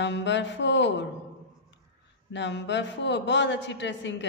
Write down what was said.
Number 4, number 4, बहुत अच्छी tracing.